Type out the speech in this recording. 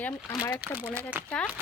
আমার একটা বোনের একটা।